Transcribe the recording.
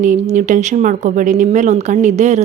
ನೀವು ಟೆನ್ಷನ್ ಮಾಡ್ಕೋಬೇಡಿ, ನಿಮ್ಮ ಮೇಲೆ ಒಂದು ಕಣ್ಣು ಇದ್ದೇ ಇರುತ್ತೆ.